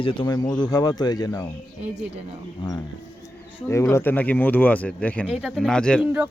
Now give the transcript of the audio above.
এই যে তুমি মধু খাবা তো, এই যে নাও। এই যে এটা নাও। হ্যাঁ, এগুলাতে নাকি মধু আছে, দেখেন। এইটাতে নাকি নাজের। তিন।